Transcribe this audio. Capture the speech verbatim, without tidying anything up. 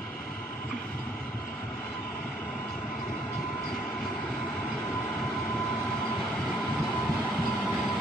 (no speech)